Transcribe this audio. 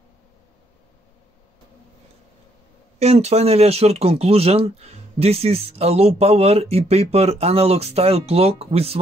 And finally, a short conclusion. This is a low power ePaper analog style clock with